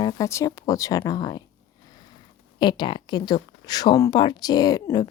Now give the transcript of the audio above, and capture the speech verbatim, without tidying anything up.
কাছে পৌঁছানো হয়। এটা কিন্তু সোমবার যে।